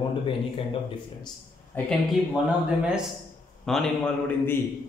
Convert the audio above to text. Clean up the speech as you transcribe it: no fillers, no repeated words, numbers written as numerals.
Won't be any kind of difference. I can keep one of them as non-involved in the